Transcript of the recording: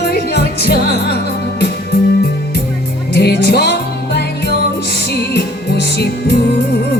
열차 대전발 0시 50분.